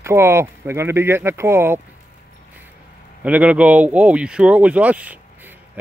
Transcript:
Call. They're going to be getting a call. And they're going to go, oh, you sure it was us?